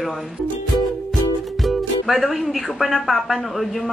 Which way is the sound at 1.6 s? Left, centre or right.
Centre.